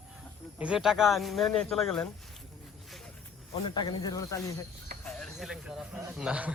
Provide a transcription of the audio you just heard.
এই যে টাকা মেরে নিয়ে চলে গেলেন, অন্যের টাকা নিজের উপরে চালিয়ে। না।